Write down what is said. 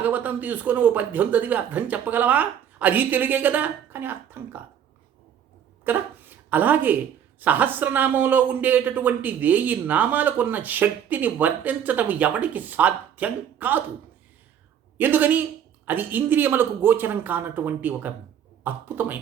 భాగవతం తీసుకొని ఓ పద్యం చదివి అర్థం చెప్పగలవా? అది తెలుగే కదా, కానీ అర్థం కాదు కదా. అలాగే సహస్రనామంలో ఉండేటటువంటి 1000 నామాలకున్న శక్తిని వర్ణించటం ఎవడికి సాధ్యం కాదు. ఎందుకని? అది ఇంద్రియములకు గోచరం కానటువంటి ఒక అద్భుతమైన.